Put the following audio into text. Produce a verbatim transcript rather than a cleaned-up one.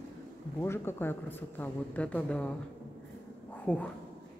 Боже, какая красота! Вот это да! Хух!